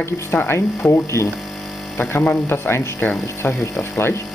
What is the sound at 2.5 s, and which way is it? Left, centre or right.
Speech, left.